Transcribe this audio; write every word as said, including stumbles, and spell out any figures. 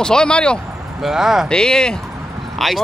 Soy Mario. ¿Verdad? Sí. Ahí.